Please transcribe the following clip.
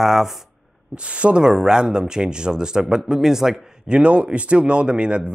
Have sort of a random changes of the stock, but it means like, you still know them in